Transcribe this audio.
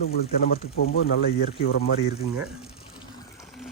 உங்களுக்கு தென்னை மரத்துக்கு போகும்போது நல்ல இயற்கை உரம் மாதிரி இருக்குங்க.